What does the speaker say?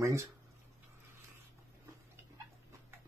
Wings.